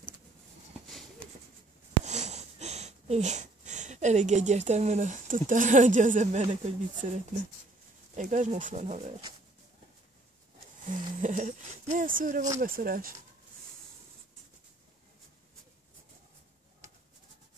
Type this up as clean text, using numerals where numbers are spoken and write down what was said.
Igen. Elég egyértelműen a tudtára adja az embernek, hogy mit szeretne. Igaz, muflon haver? Milyen szőre van beszarás?